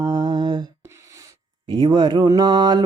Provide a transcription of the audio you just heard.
ಇವರು.